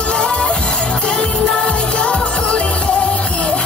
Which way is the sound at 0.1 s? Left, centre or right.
Left.